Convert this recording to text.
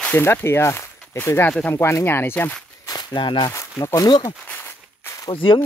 Trên đất thì để tôi ra tôi tham quan cái nhà này xem là nó có nước không, có giếng.